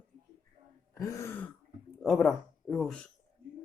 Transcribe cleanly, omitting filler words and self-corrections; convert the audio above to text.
Dobra, już.